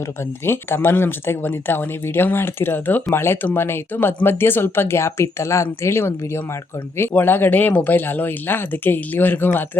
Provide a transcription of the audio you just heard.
ಬಂದ್ವಿ. ತಮ್ಮನು ನಮ್ ಜೊತೆಗೆ ಬಂದಿದ್ದ, ಅವನೇ ವಿಡಿಯೋ ಮಾಡ್ತಿರೋದು. ಮಳೆ ತುಂಬಾನೇ ಇತ್ತು, ಮಧ್ಯ ಮಧ್ಯೆ ಸ್ವಲ್ಪ ಗ್ಯಾಪ್ ಇತ್ತಲ್ಲ ಅಂತ ಹೇಳಿ ಒಂದು ವಿಡಿಯೋ ಮಾಡ್ಕೊಂಡ್ವಿ. ಒಳಗಡೆ ಮೊಬೈಲ್ ಅಲೋ ಇಲ್ಲ, ಅದಕ್ಕೆ ಇಲ್ಲಿವರೆಗೂ ಮಾತ್ರ.